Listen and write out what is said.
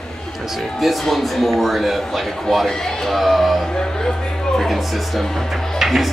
I see. This one's more in a like aquatic freaking system. These